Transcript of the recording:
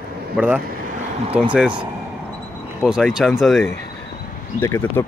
¿Verdad? Entonces, pues hay chance de que te toque.